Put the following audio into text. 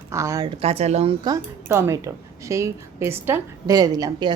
আর কাঁচা লঙ্কা, টমেটো, সেই পেস্টটা ঢেলে দিলাম। পেঁয়াজ।